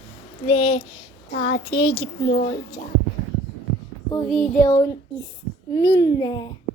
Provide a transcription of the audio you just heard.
Ve tatile gitme olacak. Bu videonun ismi ne?